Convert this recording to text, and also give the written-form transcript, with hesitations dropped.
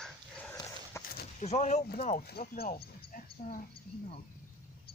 Het is wel heel benauwd, dat wel. Het is echt benauwd.